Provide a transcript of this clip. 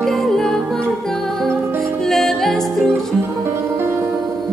Que la maldad le destruyó.